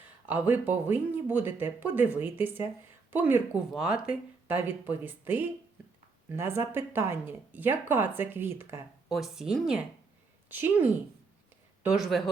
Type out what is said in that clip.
А ви повинні будете подивитися, поміркувати та відповісти на запитання, яка це квітка, осіння чи ні? Тож ви